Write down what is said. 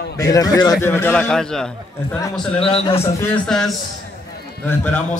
Y le tiro, se metió a la cancha. Estaremos celebrando esas fiestas. Nos esperamos.